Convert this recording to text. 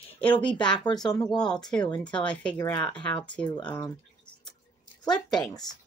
It'll be backwards on the wall too until I figure out how to flip things.